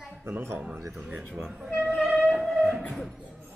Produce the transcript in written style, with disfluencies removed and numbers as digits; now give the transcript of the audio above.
那能好吗？这东西是吧？